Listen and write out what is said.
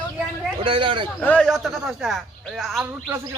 ওটাই। এই অত কথা হচ্ছে না। আর রুট আছে।